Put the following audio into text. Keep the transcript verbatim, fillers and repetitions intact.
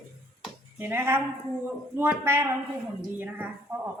เห็นไหมคะคุณครูนวดแป้งแล้วคุณครูหุ่นดีนะคะก็ออก